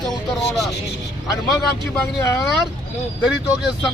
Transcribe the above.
उतरवणार आणि मग आमची मागणी राहणार दलितों के.